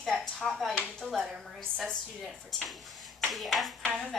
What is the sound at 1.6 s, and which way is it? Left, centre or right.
A woman's voice, centre.